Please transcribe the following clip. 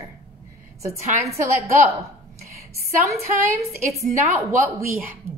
So time to let go. Sometimes it's not what we